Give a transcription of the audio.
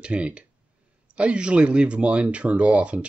tank. I usually leave mine turned off until